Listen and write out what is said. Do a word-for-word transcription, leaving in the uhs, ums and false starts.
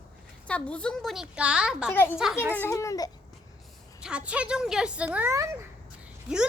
자, 무승부니까 막 제가 이기기는 했는데. 자, 최종 결승은.